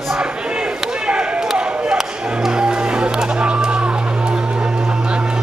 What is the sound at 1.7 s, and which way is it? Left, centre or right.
Chop, right.